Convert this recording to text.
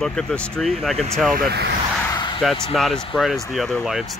Look at the street and I can tell that that's not as bright as the other lights.